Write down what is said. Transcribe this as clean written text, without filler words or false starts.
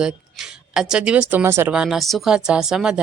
आजचा दिवस तुम्हा सर्वांना सुखाचा, समाधान.